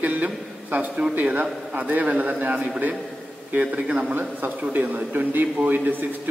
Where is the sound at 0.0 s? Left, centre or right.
Right.